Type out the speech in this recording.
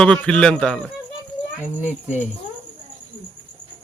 কবে ফিরলেন তাহলে? এমনিতেই।